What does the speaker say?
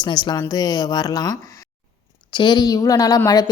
பிஸ்னஸில் வந்து வரலாம். சரி, இவ்வளோ நாளாக மழை.